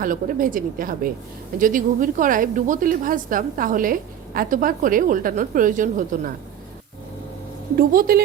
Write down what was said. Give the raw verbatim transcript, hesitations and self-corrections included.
ভালো করে ভেজে নিতে হবে। যদি ঘুমির কড়াই ডুবো তেলে ভাজতাম তাহলে এতবার করে উল্টানোর প্রয়োজন হতো না। ডুবো তেলে।